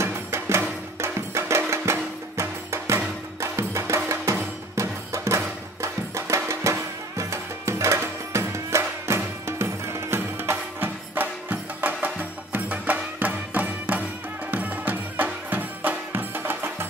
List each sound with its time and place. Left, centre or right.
0.0 s music: right